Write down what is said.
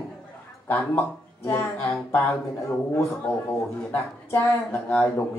កាន់មកមានអាងប៉ាវមានអីអូសបោហូហៀណា ចា ហ្នឹងហើយលោក។